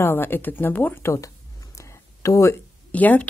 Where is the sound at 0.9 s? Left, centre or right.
Left.